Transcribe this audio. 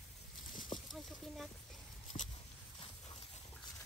You want to be next?